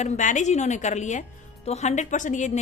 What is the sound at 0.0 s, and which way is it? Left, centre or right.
A woman's voice, left.